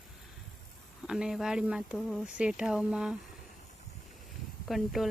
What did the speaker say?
અને વાડીમાં તો શેઢાઓમાં કંટોલા.